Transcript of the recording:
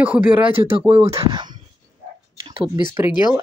Убирать вот такой вот тут беспредел.